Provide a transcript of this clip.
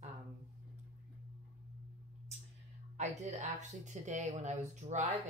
I did actually today when I was driving.